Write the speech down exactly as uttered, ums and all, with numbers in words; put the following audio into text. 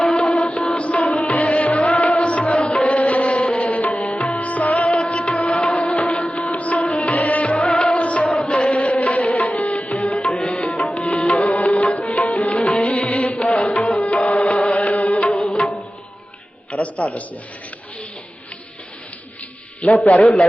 رستہ دسیا۔ لو پیاریو۔